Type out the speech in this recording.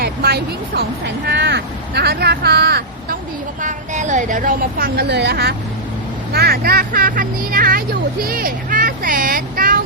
ไมล์วิ่ง 250,000นะคะ ราคาต้องดีมากๆแน่เลย เดี๋ยวเรามาฟังกันเลยนะคะ มาราคาคันนี้นะคะอยู่ที่ 5 9